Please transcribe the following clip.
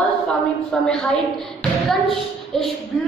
Falling from a height,